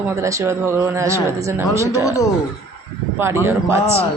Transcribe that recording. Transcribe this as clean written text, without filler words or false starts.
তোমাদের আশীর্বাদ, ভগবানের আশীর্বাদের জন্য আমি সেটা পারি আর পাচ্ছি।